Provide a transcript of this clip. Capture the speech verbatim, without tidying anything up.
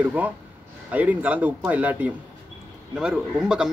இருக்கும், அயோடின் கலந்த உப்பாக இல்லாட்டியும். இந்த மாதிரி ரொம்ப கம்மி.